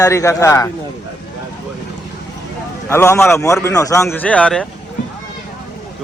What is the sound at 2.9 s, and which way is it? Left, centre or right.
A man's voice, centre.